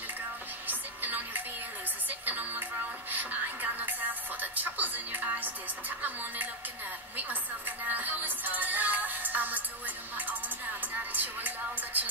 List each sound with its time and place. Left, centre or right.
0.7 s music: right